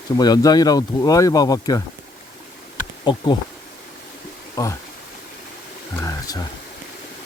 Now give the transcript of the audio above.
지금 뭐 연장이라고 도라이바밖에 없고, 자.